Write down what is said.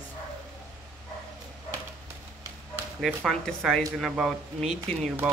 They're fantasizing about meeting you, but